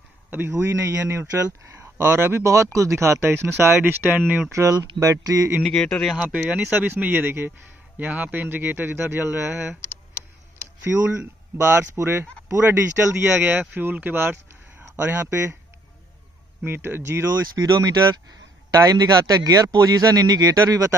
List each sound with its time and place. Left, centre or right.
0.3 s a man's voice: right
4.5 s a man's voice: right
5.0 s a man's voice: right
5.6 s speech: centre
6.2 s speech: centre
10.8 s a man's voice: right
16.6 s speech: right
17.4 s a man's voice: right